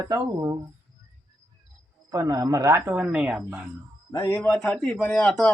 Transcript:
બતાવું, પણ આમાં રાત વન નહીં આપવાનું. ના, એ વાત સાચી, પણ આ તો.